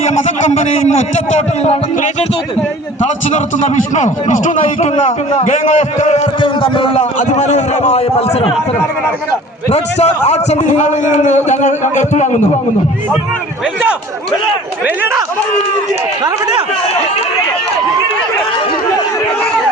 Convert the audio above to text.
മതക്കമ്പനിയും ഒറ്റത്തോട്ടിൽ തളച്ചു നിർത്തുന്ന വിഷ്ണു നയിക്കുന്ന gang of കെയും തമ്മിലുള്ള അതിമനോഹരമായ മത്സരം red star arts നിങ്ങളിൽ നിന്ന് ഞങ്ങൾ ഏറ്റുവാങ്ങുന്നു.